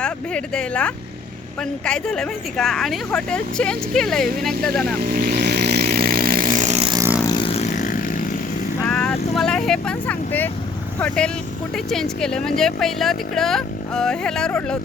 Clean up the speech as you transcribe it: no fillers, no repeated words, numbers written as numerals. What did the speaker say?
भेट द्यायला. पण काय झालं माहिती का, आणि हॉटेल चेंज केलंय विनायक दादानं. तुम्हाला हे पण सांगते हॉटेल कुठे चेंज केलं. म्हणजे पहिलं तिकडं ह्याला रोडला होतं.